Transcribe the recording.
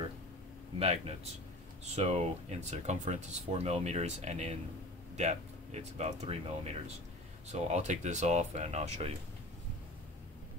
Magnets. So in circumference it's 4 millimeters, and in depth it's about 3 millimeters. So I'll take this off and I'll show you.